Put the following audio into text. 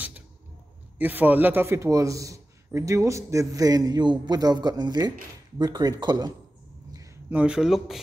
If a lot of it was reduced, then you would have gotten the brick red color. Now if you look